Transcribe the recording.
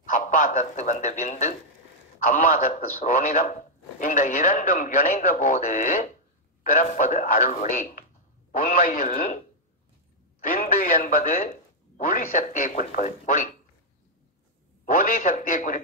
அப்பா தத்து வந்து விந்து, அம்மா தத்து சுரோனிதம். இந்த இரண்டும் இணைந்த போது பிறப்பது அருள் ஒளி. உண்மையில் விந்து என்பது ஒளி சக்தியை குறிப்பது, ஒளி சக்தியை குறிப்பது.